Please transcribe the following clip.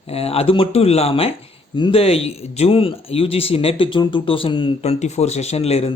அது மட்டும் இல்லாமல் இந்த June UGC NET June 2024 செஷனில்.